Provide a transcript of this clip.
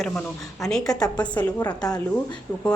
అనేక తపస్సులు, వ్రతాలు,